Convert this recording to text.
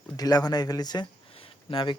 ঢিলা বানাই ফেলেছে। নাভিক।